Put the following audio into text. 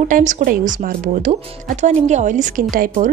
Times ಕೂಡ use ಮಾಡ್ಬೋದು, ಅಥವಾ ನಿಮಗೆ oily skin type ಅವರು.